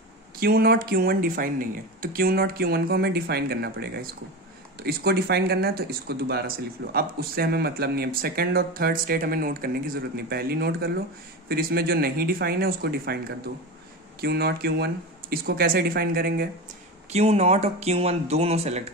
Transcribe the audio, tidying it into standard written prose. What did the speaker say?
Q0 Q1 define नहीं है, तो Q0 Q1 को हमें डिफाइन करना पड़ेगा। इसको तो इसको डिफाइन करना है तो इसको दोबारा से लिख लो। अब उससे हमें मतलब नहीं है, अब सेकंड और थर्ड स्टेट हमें नोट करने की जरूरत नहीं, पहली नोट कर लो, फिर इसमें जो नहीं डिफाइन है उसको डिफाइन कर दो। Q0 Q1 इसको कैसे डिफाइन करेंगे, Q0 और Q1 दोनों सेलेक्ट।